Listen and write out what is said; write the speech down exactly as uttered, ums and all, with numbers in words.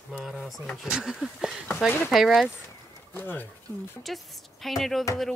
Smart ass, aren't you? Do I get a pay rise? No. Mm. I've just painted all the little